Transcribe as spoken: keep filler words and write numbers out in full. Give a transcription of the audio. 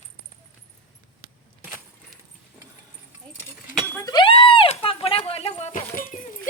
ಏ, ಯಪ್ಪ, ಗೊಡ ಅಲ್ಲೇ ಹೋಗ.